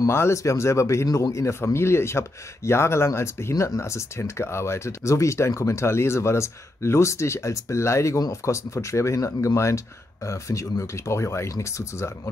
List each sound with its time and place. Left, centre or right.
0.1 s speech: left